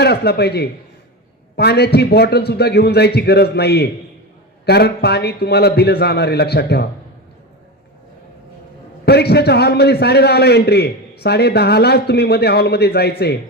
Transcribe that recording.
असला पाहिजे. पाण्याची बॉटल सुद्धा घेऊन जायची गरज नाहीये, कारण पाणी तुम्हाला दिलं जाणार आहे, लक्षात ठेवा. परीक्षेच्या हॉलमध्ये 10:30ला एंट्री आहे, 10:30लाच तुम्ही मध्ये हॉलमध्ये जायचंय.